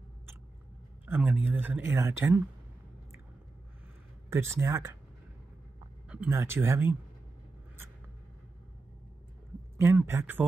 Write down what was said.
I'm going to give this an 8 out of 10. Good snack. Not too heavy. And packed full.